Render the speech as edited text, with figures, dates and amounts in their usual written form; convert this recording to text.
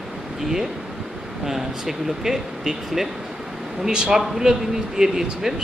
গিয়ে সেগুলোকে দেখলেন। উনি সবগুলো জিনিস দিয়ে দিয়েছিলেন।